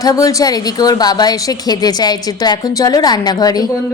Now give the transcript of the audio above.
কথা বলছে, আর এদিকে ওর বাবা এসে খেতে চাইছে। তো এখন চলো রান্নাঘরে।